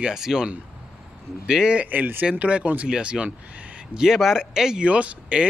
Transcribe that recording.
Del centro de conciliación. Llevar ellos.